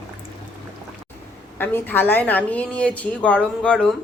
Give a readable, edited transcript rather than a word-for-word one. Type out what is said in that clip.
আমি থালায় নামিয়ে নিয়েছি গরম গরম।